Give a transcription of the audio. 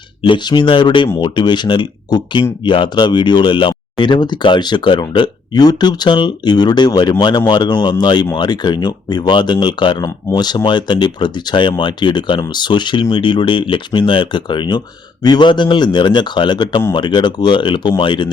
ലക്ഷ്മി നായരുടെ motivational, cooking, യാത്രാ വീഡിയോകളെല്ലാം നിരവധി കാഴ്ചക്കാരുണ്ട്. യൂട്യൂബ് ചാനൽ ഇവരുടെ വരുമാന മാർഗങ്ങളൊന്നായി മാറിക്കഴിഞ്ഞു. വിവാദങ്ങൾ കാരണം മോശമായ തന്റെ പ്രതിച്ഛായ മാറ്റിയെടുക്കാനും സോഷ്യൽ മീഡിയയിലൂടെ ലക്ഷ്മി നായർക്ക് കഴിഞ്ഞു. വിവാദങ്ങൾ നിറഞ്ഞ കാലഘട്ടം മറികടക്കുക എളുപ്പമായിരുന്നില്ല.